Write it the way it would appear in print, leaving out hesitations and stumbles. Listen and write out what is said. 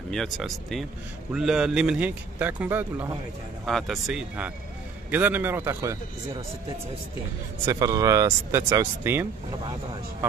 169. ولا اللي من هيك تاعكم بعد ولا ها؟ تاع السيد. ها قدر ال numéro تاع خويا؟ 0669. 0669. 14.